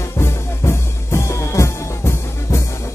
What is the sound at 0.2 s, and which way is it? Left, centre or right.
Music, left.